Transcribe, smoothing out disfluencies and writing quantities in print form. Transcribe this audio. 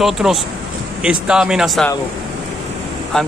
Nosotros está amenazado.